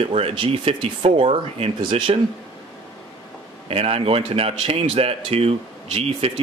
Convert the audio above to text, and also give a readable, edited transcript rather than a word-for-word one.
We're at G54 in position, and I'm going to now change that to G55.